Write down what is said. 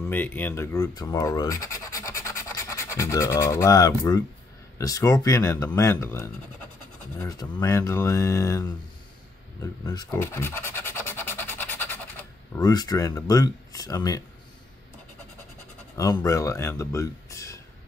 In the group tomorrow, in the live group, the Scorpion and the Mandolin. There's the Mandolin, new Scorpion. Rooster and the Boots. I mean, Umbrella and the Boots.